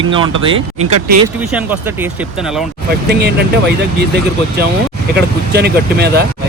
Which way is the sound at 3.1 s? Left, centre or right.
Right.